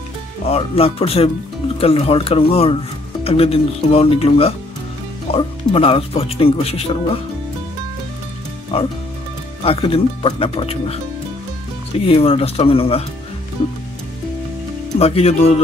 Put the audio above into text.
और नागपुर से कल हॉल्ट करूँगा और अगले दिन सुबह निकलूँगा और बनारस पहुँचने की कोशिश करूँगा और आखिरी दिन पटना पहुँचूँगा। तो ये वाला रास्ता मिलूँगा। बाकी जो दो